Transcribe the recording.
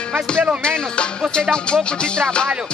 Mas pelo menos você dá um pouco de trabalho.